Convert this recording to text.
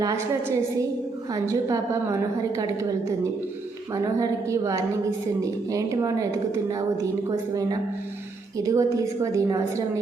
లాస్ట్లో వచ్చేసి అంజు పాప మనోహరి కాడికి వెళ్తుంది. మనోహరికి వార్నింగ్ ఇస్తుంది. ఏంటి మనం ఎతుకుతున్నావు, దీనికోసమేనా? ఇదిగో తీసుకో, దీని అవసరం.